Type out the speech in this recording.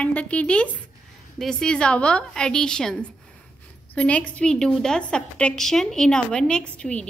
And the kiddies, this is our addition. So next we do the subtraction in our next video.